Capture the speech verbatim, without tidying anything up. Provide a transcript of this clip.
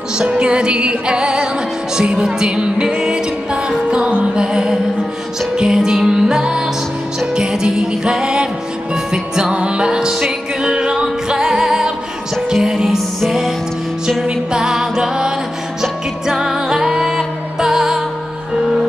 Jacques dit aime, j'ai beau t'aimer, tu pars quand même. Jacques dit marche, Jacques dit rêve, me fait tant marcher que j'en crève. Jacques dit certes, je lui pardonne, Jacques est un rêve pas.